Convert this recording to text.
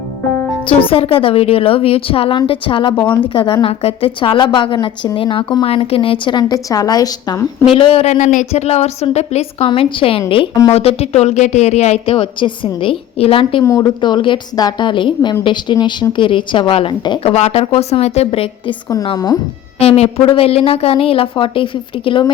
చూసారు కదా వీడియోలో వ్యూ చాలా అంటే చాలా బాగుంది కదా. నాకైతే చాలా బాగా నచ్చింది. నాకు మా ఆయనకి నేచర్ అంటే చాలా ఇష్టం. మీలో ఎవరైనా నేచర్ లవర్స్ ఉంటే ప్లీజ్ కామెంట్ చేయండి. మొదటి toll gate area అయితే వచ్చేసింది. ఇలాంటి 3 టోల్ గేట్స్ దాటాలి మేము డెస్టినేషన్ కి రీచ్ అవ్వాలంటే. వాటర్ కోసం అయితే బ్రేక్ తీసుకున్నాము. మేము ఎప్పుడు వెళ్ళినా కానీ ఇలా 40-50 కిలోమీటర్స్.